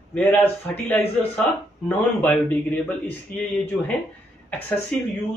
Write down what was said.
Whereas fertilizers are non biodegradable, इसलिए ये जो है एक्सेसिव यूज।